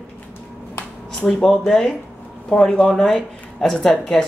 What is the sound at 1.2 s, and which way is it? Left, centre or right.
Speech, centre.